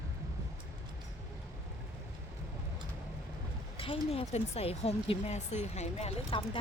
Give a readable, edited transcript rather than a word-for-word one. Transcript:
ไคแน่เพิ่นใส่ฮ่มที่แม่ซื้อให้ แม่เลยจำได้